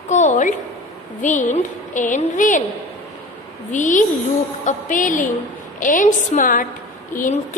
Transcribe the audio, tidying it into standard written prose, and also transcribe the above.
Cold wind and rain. We look appealing and smart in.